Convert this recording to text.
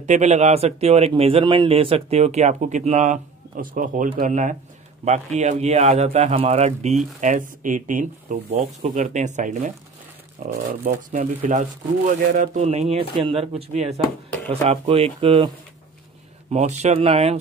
पे लगा सकते हो और एक मेजरमेंट ले सकते हो कि आपको कितना उसको होल्ड करना है। बाकी अब ये आ जाता है हमारा DS18। तो बॉक्स को करते हैं साइड में, और बॉक्स में अभी फ़िलहाल स्क्रू वगैरह तो नहीं है इसके अंदर कुछ भी ऐसा, बस आपको एक मॉइस्चर ना आए।